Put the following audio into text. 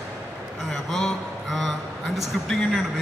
അതെ, അപ്പോൾ അതിന്റെ സ്ക്രിപ്റ്റിംഗ് തന്നെയാണ്.